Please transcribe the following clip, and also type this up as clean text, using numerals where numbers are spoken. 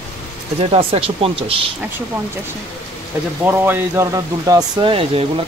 এই যে এটা আছে 150। 150। এই যে বড় এই ধরনের দুলটা আছে, এই যে এগুলোর।